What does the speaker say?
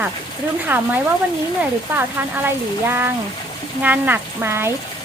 ลืมถามไหมว่าวันนี้เหนื่อยหรือเปล่าทานอะไรหรือยัง งานหนักไหม